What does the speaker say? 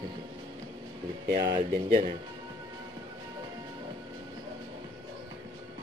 Kulit ni Alden dyan eh.